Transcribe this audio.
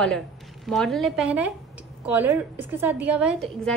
Collar model ने पहना है, कॉलर इसके साथ दिया हुआ है, तो एग्जैक्ट।